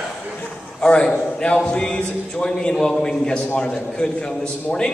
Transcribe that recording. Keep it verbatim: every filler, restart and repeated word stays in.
All right, now please join me in welcoming guest of honor that could come this morning.